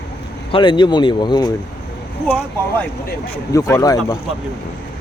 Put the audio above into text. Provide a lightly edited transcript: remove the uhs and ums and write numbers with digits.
เฮาเล่นอยู่หม้องนี้บ่คือมื้ออื่น หัวกอร้อยผมเด้ อยู่กอร้อยบ่